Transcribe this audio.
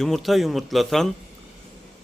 Yumurta yumurtlatan.